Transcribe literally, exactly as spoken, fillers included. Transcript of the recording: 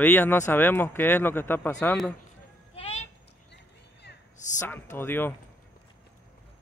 No sabemos qué es lo que está pasando. Santo Dios.